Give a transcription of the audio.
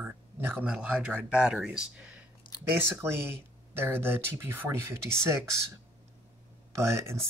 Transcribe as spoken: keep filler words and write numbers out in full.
Nickel metal hydride batteries. Basically, they're the T P forty fifty-six, but instead